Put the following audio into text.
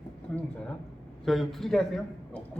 형용사야? 저 이거 필기하세요?